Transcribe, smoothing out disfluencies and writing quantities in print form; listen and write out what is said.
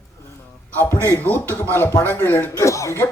அப்படி 100க்கு மேல படங்கள் எடுத்து மிக